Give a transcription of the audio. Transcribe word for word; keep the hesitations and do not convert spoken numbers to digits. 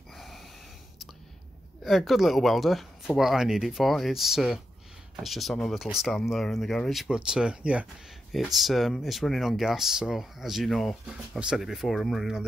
A good little welder for what I need it for. It's uh, it's just on a little stand there in the garage, but uh, yeah, it's um, it's running on gas. So as you know, I've said it before, I'm running on